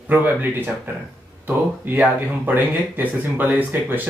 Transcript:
Probability chapter है। तो ये आगे हम पढ़ेंगे कैसे सिंपल है, इसके क्वेश्चन।